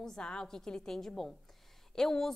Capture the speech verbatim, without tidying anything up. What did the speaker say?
Usar, o que que ele tem de bom. Eu uso